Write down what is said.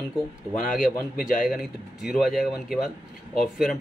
को, तो 1 आ गया, 1 में जाएगा नहीं तो 0 आ जाएगा 1 के बाद, और फिर हम।